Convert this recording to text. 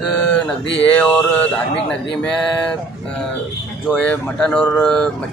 नगरी है और धार्मिक नगरी में जो है मटन और।